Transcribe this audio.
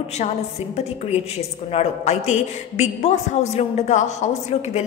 చాలా sympathy create చేసుకున్నాడు. అయితే బిగ్ బాస్ హౌస్లో ఉండగా హౌస్లోకి